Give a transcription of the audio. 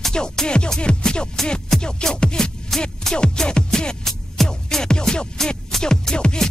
Yo, yo, yo, yo, yo, yo, yo, yo, yo, yo, yo, yo, yo, yo, yo.